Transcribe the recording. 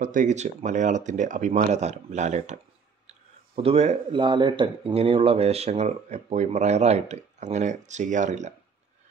പ്രത്യേകിച്ച് മലയാളത്തിന്റെ അഭിമാന താരം ലാലേട്ടൻ. പൊതുവെ ലാലേട്ടൻ ഇങ്ങനെയുള്ള വേഷങ്ങൾ എപ്പോഴും റയറായിട്ട് അങ്ങനെ ചെയ്യാറില്ല.